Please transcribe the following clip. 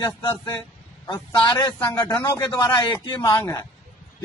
स्तर से और सारे संगठनों के द्वारा एक ही मांग है।